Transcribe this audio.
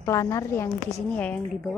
Planar yang di sini ya, yang di bawah.